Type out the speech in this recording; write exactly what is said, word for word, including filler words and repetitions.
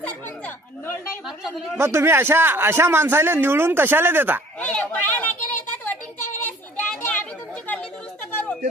सरपंच. मग तुम्ही अशा अशा माणसाला निवडून कशाला देता? हे पाया लागायला येतात वोटिंगच्या वेळेस, द्या द्या, आम्ही तुमची गल्ली दुरुस्त करू.